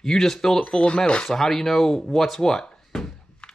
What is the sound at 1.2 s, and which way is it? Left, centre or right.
Speech, centre.